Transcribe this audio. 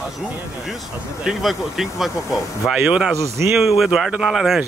Azul, tu diz? Quem que vai com a qual? Vai eu na azulzinho e o Eduardo na laranja.